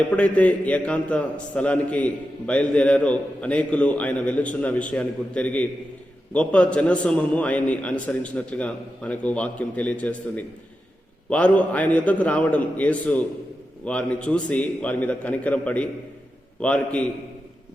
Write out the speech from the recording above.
ఎప్పుడైతే ఏకాంత స్థలానికి బయలుదేరారో అనేకులు ఆయన వెళ్ళుచున్న విషయాన్ని గుర్తెరిగి గొప్ప జనసమూహము ఆయన్ని అనుసరించినట్లుగా మనకు వాక్యం తెలియజేస్తుంది. వారు ఆయన యొద్దకు రావడం యేసు వారిని చూసి వారి మీద కనికరం పడి వారికి